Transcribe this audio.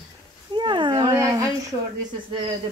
Yeah. I'm sure this is the